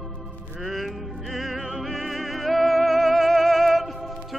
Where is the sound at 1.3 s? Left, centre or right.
Centre.